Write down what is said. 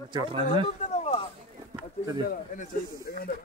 चढ़ रहे हैं, चलिए।